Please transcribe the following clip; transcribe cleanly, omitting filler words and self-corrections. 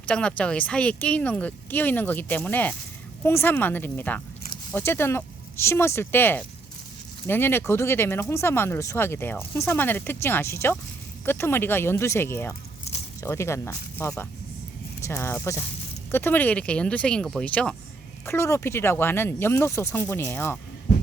납작납작하게 사이에 끼어 있는 거기 때문에 홍산 마늘입니다. 어쨌든 심었을 때 내년에 거두게 되면 홍산 마늘로 수확이 돼요. 홍산 마늘의 특징 아시죠? 끄트머리가 연두색이에요. 자, 어디 갔나? 봐봐. 자, 보자. 끄트머리가 이렇게 연두색인 거 보이죠? 클로로필이라고 하는 엽록소 성분이에요.